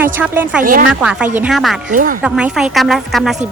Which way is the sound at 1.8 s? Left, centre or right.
Right.